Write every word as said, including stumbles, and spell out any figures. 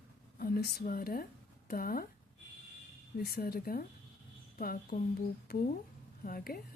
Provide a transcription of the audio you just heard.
ಅನುಸ್ವಾರ ತ, ವಿಸರ್ಗ, ಪಾಕೊಂಬು ಪು, ಹಾಗೆ.